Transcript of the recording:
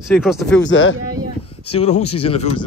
See across the fields there? Yeah, yeah. See all the horses in the fields?